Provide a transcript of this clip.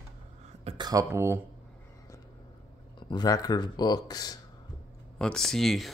A couple record books. Let's see.